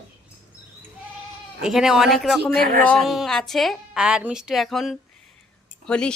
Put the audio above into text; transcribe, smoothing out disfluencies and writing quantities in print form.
এখানে অনেক রকমের রং আছে। আর মিষ্টু এখন হোলি।